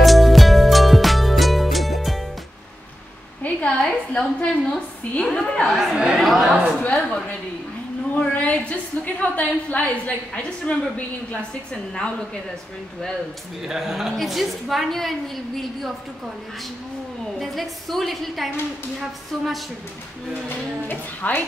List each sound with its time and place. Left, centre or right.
0.0 s music: centre
3.4 s a sound: centre
5.2 s a woman's voice: centre
5.7 s a woman's voice: centre
6.8 s a woman's voice: centre
8.1 s a woman's voice: left
13.7 s a woman's voice: centre
17.4 s a woman's voice: centre
20.4 s a woman's voice: left